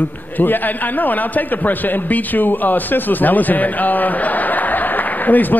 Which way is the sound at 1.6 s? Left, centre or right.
Left.